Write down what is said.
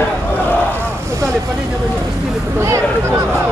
Сказали, по Ленину не пустили, потому что.